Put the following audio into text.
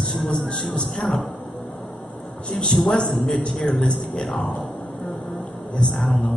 She wasn't materialistic at all. Yes, I don't know.